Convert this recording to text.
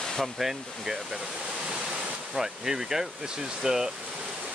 Pump end and get a better. Right, here we go. This is the